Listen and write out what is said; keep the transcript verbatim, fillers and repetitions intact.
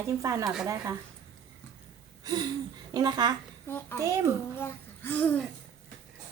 จิ้มฟันหน่อยก็ได้ค่ะ นี่นะคะ จิ้ม เนี่ยค่ะ